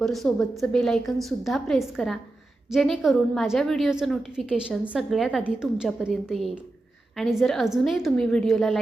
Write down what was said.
सोबतचं bell आयकनसुद्धा press करा, जेणेकरून माझ्या व्हिडिओचं नोटिफिकेशन सगळ्यात आधी तुमच्यापर्यंत येईल. आणि जर अजूनही तुम्ही व्हिडिओला लाईक